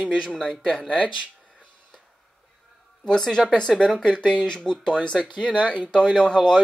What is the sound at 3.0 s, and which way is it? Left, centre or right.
Speech, centre.